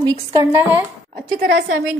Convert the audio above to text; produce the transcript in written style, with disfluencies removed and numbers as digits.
Mix करना है। अच्छी तरह से हमें।